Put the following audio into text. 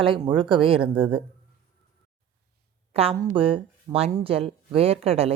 முழுக்கவே இருந்தது. கம்பு, மஞ்சள், வேர்க்கடலை.